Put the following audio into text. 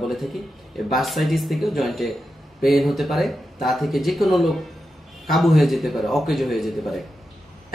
বলে থাকি। এই বার্সাইটিস থেকেও জয়েন্টে পেইন হতে পারে, তা থেকে যে কোনো লোক কাবু হয়ে যেতে পারে, অকেজো হয়ে যেতে পারে।